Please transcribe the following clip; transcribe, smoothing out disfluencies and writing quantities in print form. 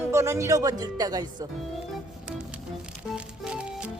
거는 잃어버릴 때가 있어.